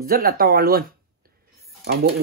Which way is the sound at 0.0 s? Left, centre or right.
Right.